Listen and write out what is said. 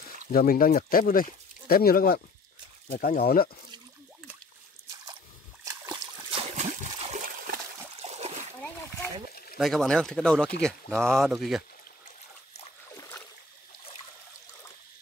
Giờ mình đang nhặt tép vào đây. Tép nhiều đó các bạn. Là cá nhỏ nữa. Đây các bạn thấy không? Thì cái đầu nó kia kìa. Đó, đầu kia kìa.